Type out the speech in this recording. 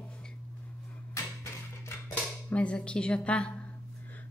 Mas aqui já tá.